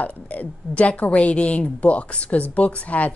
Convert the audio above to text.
decorating books, because books had